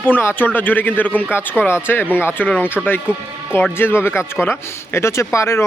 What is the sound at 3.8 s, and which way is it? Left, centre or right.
Speech, left.